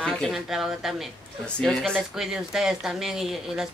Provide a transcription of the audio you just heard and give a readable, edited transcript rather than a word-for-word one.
En el trabajo también. Dios Así es. Que les cuide a ustedes también y les